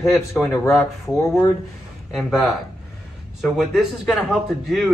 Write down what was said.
Hips going to rock forward and back. So what this is going to help to do